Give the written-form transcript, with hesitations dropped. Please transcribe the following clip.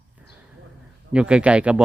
อยู่ใกล้ๆกับ